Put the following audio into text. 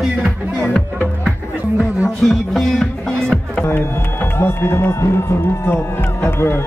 You, I'm gonna keep you. This must be the most beautiful rooftop ever.